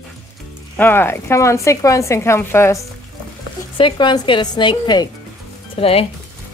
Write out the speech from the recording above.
Alright, come on, sick ones can come first. Sick ones get a sneak peek today.